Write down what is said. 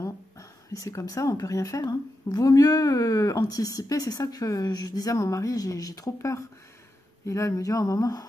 Et c'est comme ça, on peut rien faire. Hein. Vaut mieux anticiper, c'est ça que je disais à mon mari, j'ai trop peur. Et là, elle me dit, oh maman,